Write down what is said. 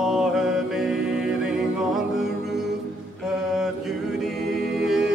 Her bathing on the roof, her beauty.